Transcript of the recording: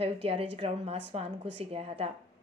થયું ત્યારે જ ગ્રાઉન્ડમાં શ્વાન ઘૂસી ગયા હતા.